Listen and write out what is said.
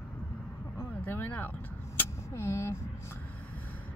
Oh, they went out.